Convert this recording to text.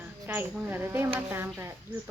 ใกล้มื้อแล้วเด้ มาตามก็อยู่